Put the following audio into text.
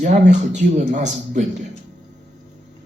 Хотіли нас вбити.